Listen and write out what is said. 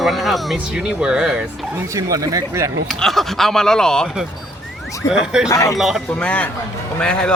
Runner up Miss Universe มึงชิมก่อนได้ไหมกูอยากรู้ เอามาแล้วเหรอ เฮ้ยร้อน คุณแม่ คุณแม่ให้